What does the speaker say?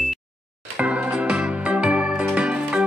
(no speech)